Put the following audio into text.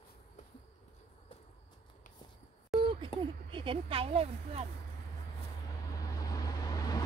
เห็นไกลเลยเพื่อนๆ